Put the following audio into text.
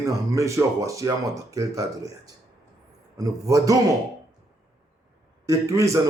હંમેશા હોશિયામાં ધકેલતા જ રહ્યા છે. અને વધુમાં 21 અને